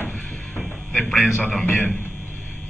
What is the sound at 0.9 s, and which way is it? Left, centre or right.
Speech, centre.